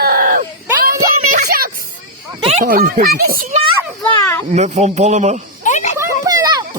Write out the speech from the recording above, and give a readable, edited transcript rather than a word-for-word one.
Benim pompalı. Benim pompalı silahım var. Ne pompalı mı? Evet, pompalı.